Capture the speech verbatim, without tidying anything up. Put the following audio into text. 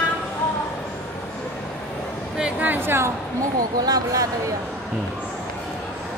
可以看一下哦，我们火锅辣不辣都有。嗯。